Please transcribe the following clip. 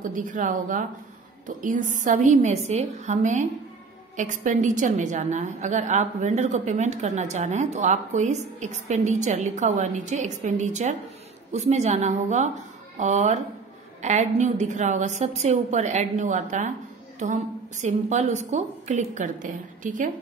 को दिख रहा होगा। तो इन सभी में से हमें एक्सपेंडिचर में जाना है। अगर आप वेंडर को पेमेंट करना चाह रहे हैं तो आपको इस एक्सपेंडिचर लिखा हुआ है नीचे एक्सपेंडिचर, उसमें जाना होगा और ऐड न्यू दिख रहा होगा, सबसे ऊपर ऐड न्यू आता है, तो हम सिंपल उसको क्लिक करते हैं, ठीक है।